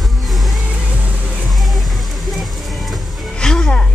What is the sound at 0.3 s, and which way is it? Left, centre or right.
Music, centre.